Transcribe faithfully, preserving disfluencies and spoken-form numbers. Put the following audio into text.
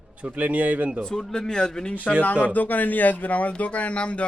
ছুটলে নিয়ে আইবেন তো? ছুটলে নিয়ে আসবেন ইনশাল্লাহ, আমার দোকানে নিয়ে আসবেন, আমার দোকানের নাম দেওয়া।